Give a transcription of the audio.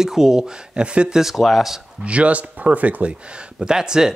Cool and fit this glass just perfectly. But that's it.